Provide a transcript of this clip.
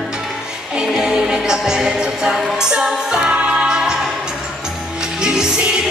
אינני מקבלת אותה. So far, you see.